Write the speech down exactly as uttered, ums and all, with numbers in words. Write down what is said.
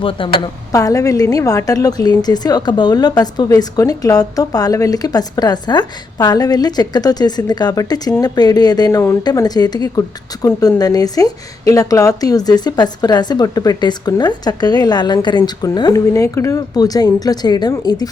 పోతాం మనం. పాలవెల్లిని వాటర్లో క్లీన్ చేసి ఒక బౌల్లో పసుపు వేసుకొని క్లాత్తో పాలవెల్లికి పసుపు రాసా. పాలవెల్లి చెక్కతో చేసింది కాబట్టి చిన్న పేడు ఏదైనా ఉంటే మన చేతికి కుచ్చుకుంటుందనేసి ఇలా క్లాత్ యూజ్ చేసి పసుపు రాసి బొట్టు పెట్టేసుకున్నా. చక్కగా ఇలా అలంకరించుకున్నా. నేను వినాయకుడు పూజ ఇంట్లో చేయడం ఇది.